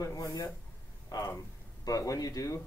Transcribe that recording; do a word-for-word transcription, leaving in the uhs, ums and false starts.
One yet. Um, but when you do,